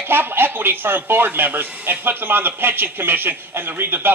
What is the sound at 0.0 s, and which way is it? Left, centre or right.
Speech, right.